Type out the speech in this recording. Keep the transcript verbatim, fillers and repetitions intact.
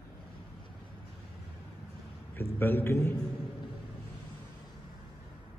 With balcony.